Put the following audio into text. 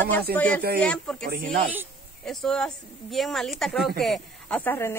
Ya estoy al 100 porque original? Sí, estoy bien malita, creo que hasta René.